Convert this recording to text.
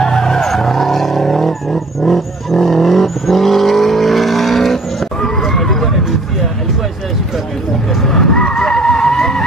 Alikuwa ananiuzia, alikuwa ashashuka akarudi.